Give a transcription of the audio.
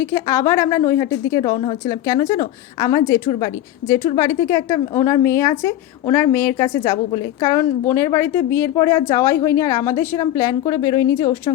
খেয়ে আবার আমরা নৈহাটির দিকে রওনা হচ্ছিলাম। কেন জানো? আমার জেঠুর বাড়ি থেকে একটা ওনার মেয়ে আছে, ওনার মেয়ের কাছে যাব বলে। কারণ বোনের বাড়িতে বিয়ের পরে আর যাওয়াই হয়নি, আর আমাদের সেরকম প্ল্যান করে বেরোয়নি যে ওর সঙ্গে।